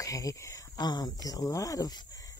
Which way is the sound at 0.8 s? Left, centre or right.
Left.